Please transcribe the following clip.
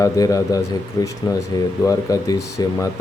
રાધે રાધા છે, કૃષ્ણ છે, દ્વારકાધીશ છે, માતા.